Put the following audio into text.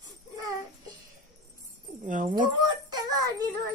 तू मोठ्या गाडी.